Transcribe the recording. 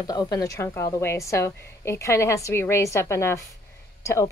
To open the trunk all the way, so it kind of has to be raised up enough to open.